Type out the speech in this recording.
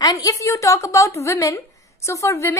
And if you talk about women, so for women